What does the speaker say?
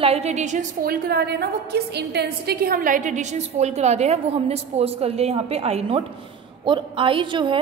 Light radiations fall करा रहे हैं ना, वो किस इंटेंसिटी की हम light radiations fall करा रहे हैं वो हमने सपोज कर लिया यहाँ पे आई नोट, और आई जो है।